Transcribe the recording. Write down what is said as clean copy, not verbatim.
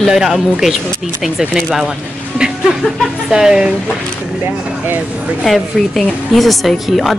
Loan out a mortgage for these things, so I can only buy one. So everything. These are so cute. I'd